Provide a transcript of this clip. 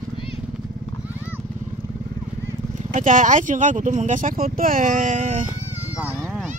Ơ trời, ai chúng ta của tôi muốn cái sắc khô tôi.